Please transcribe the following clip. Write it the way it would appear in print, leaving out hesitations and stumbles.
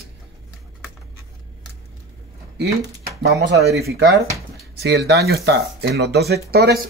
Y vamos a verificar si el daño está en los dos sectores.